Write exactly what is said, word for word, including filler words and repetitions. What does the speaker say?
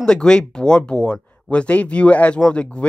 The Great Bloodborne was they view as one of the great.